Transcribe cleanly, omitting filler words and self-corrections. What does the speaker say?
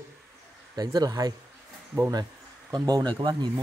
Đánh rất là hay. Bâu này, con bâu này các bác nhìn.